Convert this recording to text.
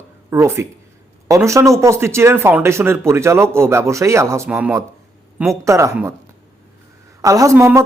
রফিক। অনুষ্ঠানে উপস্থিত ছিলেন ফাউন্ডেশনের পরিচালক ও ব্যবসায়ী আলহাজ মোহাম্মদ মুক্তার আহমদ। আলহাজ মোহাম্মদ।